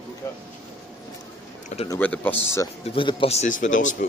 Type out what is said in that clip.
I don't know where the bus is, where the hospital.